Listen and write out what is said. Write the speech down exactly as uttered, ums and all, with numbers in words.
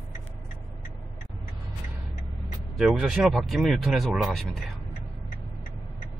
이제 여기서 신호 바뀌면 유턴해서 올라가시면 돼요.